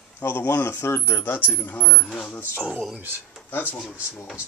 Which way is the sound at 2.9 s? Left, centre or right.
Right.